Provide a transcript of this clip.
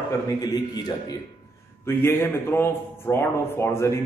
करने के लिए की जाती है। तो ये है मित्रों फ्रॉड और फॉर्जरी।